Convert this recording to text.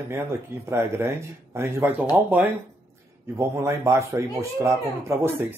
Tremendo aqui em Praia Grande. A gente vai tomar um banho e vamos lá embaixo aí mostrar como para vocês.